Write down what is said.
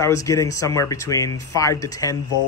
I was getting somewhere between 5 to 10 volts.